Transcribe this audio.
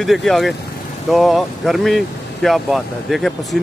देखिए आगे तो गर्मी क्या बात है, देखिए पसीने।